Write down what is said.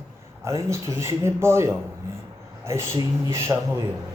Ale niektórzy się nie boją, nie? A jeszcze inni szanują.